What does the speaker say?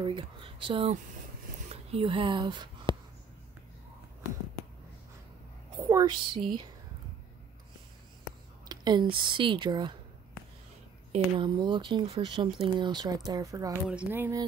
We go. So you have Horsea and Seadra, and I'm looking for something else right there. I forgot what his name is.